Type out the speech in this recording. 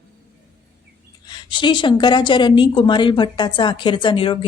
श्री शंकराचार्यांनी कुमारिल भट्टाचा अखेरचा निरोप.